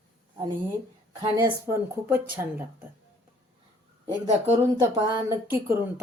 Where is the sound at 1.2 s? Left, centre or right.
Centre.